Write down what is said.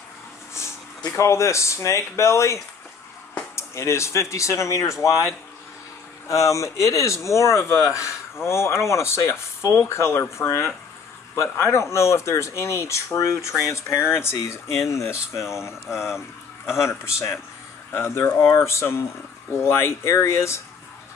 We call this snake belly. It is 50 centimeters wide. It is more of a, oh, I don't want to say a full color print, but I don't know if there's any true transparencies in this film, 100%. There are some light areas.